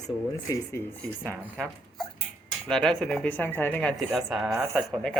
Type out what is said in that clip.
04443 ครับ รายได้ส่วนหนึ่งพี่ช่างใช้ในงานจิตอาสาตัดขนให้กับ